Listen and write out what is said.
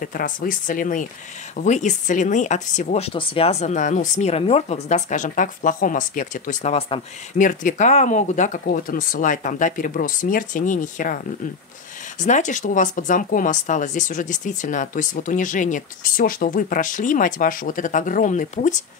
Это раз, вы исцелены. Вы исцелены от всего, что связано, ну, с миром мертвых, да, скажем так, в плохом аспекте. То есть на вас там мертвяка могут, да, какого-то насылать, там, да, переброс смерти. Не, ни хера. Знаете, что у вас под замком осталось? Здесь уже действительно, то есть вот унижение, все, что вы прошли, мать вашу, вот этот огромный путь,